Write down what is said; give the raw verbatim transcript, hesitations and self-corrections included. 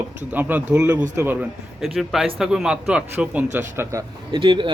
আপনার ধরলে বুঝতে পারবেন। এটির প্রাইস থাকবে মাত্র আটশো পঞ্চাশ টাকা। এটির।